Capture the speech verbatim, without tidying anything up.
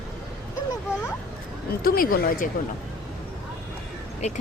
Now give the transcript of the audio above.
তুমি বলো। তুমি গুনো, যে গুনো।